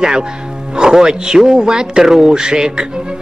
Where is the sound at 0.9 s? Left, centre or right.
Right.